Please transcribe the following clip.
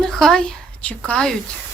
Нехай чекають.